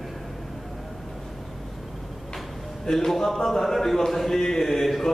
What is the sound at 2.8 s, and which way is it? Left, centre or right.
A man's voice, centre.